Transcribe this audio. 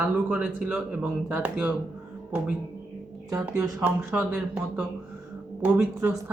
চালু করেছিল এবং জাতীয় সংসদের মতো পবিত্র।